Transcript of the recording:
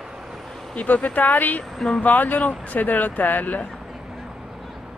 I proprietari non vogliono cedere l'hotel.